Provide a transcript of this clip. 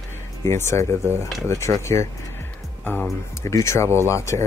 The inside of the truck here. I do travel a lot to